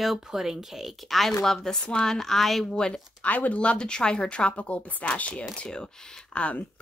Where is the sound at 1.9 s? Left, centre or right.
Left.